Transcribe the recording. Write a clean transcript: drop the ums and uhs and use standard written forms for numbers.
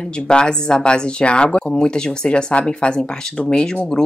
De bases à base de água. Como muitas de vocês já sabem, fazem parte do mesmo grupo.